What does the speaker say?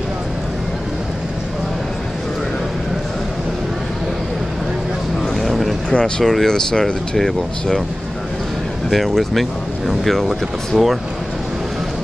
Now I'm going to cross over to the other side of the table, so bear with me. I'll get a look at the floor.